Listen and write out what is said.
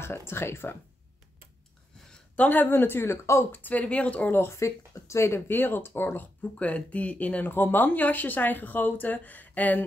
Te geven. Dan hebben we natuurlijk ook Tweede Wereldoorlog boeken die in een romanjasje zijn gegoten. En